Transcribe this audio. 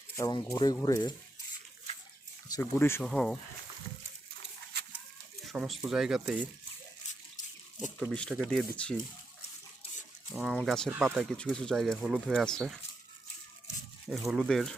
এবং ঘুরে ঘুরে গাছের গুঁড়ি সহ সমস্ত জায়গাতেই উক্ত বিষটাকে দিয়ে দিচ্ছি। আমার গাছের পাতায় কিছু কিছু জায়গায় হলুদ হয়ে আছে, এই হলুদের।